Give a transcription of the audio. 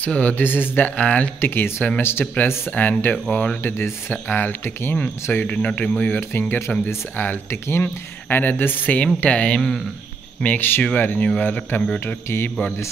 So this is the Alt key. So I must press and hold this Alt key. So you do not remove your finger from this Alt key. And at the same time, make sure in your computer keyboard this